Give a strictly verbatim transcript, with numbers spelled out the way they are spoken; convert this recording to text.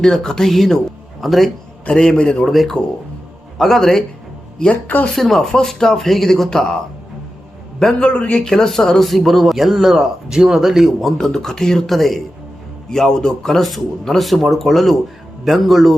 ಮುಂದಿನ ಕಥೆ ಏನು ಅಂದರೆ ತೆರೆಯ ಮೇಲೆ ನೋಡಬೇಕು. ಹಾಗಾದ್ರೆ ಎಕ್ಕ cinema first half ಹೇಗಿದೆ ಗೊತ್ತಾ? ಬೆಂಗಳೂರಿಗೆ ಕೆಲಸ ಅರಸಿ ಬರುವ ಎಲ್ಲರ ಜೀವನದಲ್ಲಿ ಒಂದೊಂದು ಕಥೆ ಇರುತ್ತದೆ. ಯಾವುದೋ ಕನಸು ನನಸು ಮಾಡಿಕೊಳ್ಳಲು ಬೆಂಗಳೂರು.